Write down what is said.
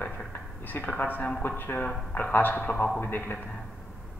Effect. इसी प्रकार से हम कुछ प्रकाश के प्रभाव को भी देख लेते हैं।